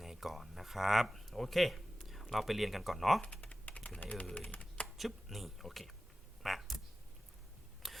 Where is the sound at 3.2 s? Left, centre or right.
Left.